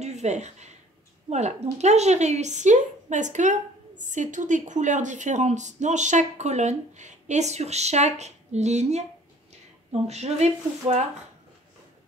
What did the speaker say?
Du vert. Voilà, donc là j'ai réussi parce que c'est tout des couleurs différentes dans chaque colonne et sur chaque ligne. Donc je vais pouvoir